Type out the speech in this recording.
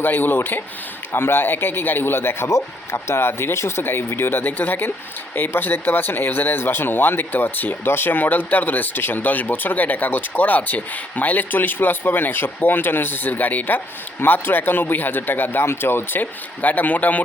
গাড়িগুলো ওঠে। আমরা একে একে গাড়িগুলো দেখাবো, আপনারা ধীরে সুস্থ গাড়ি ভিডিওটা দেখতে থাকেন। এই পাশে দেখতে পাচ্ছেন FZS version 1 দেখতে পাচ্ছি, 10-এর মডেল, 13 রেজিস্ট্রেশন, 10 বছর গাড়িটা কাগজ করা আছে, মাইলেজ 40 প্লাস পাবেন, 155 সিসির গাড়ি এটা, মাত্র 91,000 টাকা দাম চাওয়া হচ্ছে। গাড়িটা মোটামুটি।